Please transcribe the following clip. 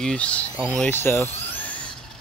Use only, so.